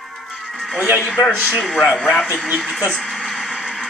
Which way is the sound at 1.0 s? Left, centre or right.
Centre.